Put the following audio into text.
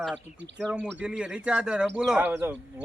આ તો પિક્ચરો મોટેલી હરી ચાદર હે, બોલો. આ બધો.